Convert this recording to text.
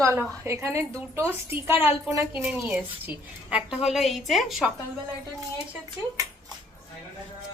চলো, এখানে দুটো স্টিকার আলপনা কিনে নিয়ে এসেছি। একটা হলো এই যে সকালবেলা এটা নিয়ে এসেছি।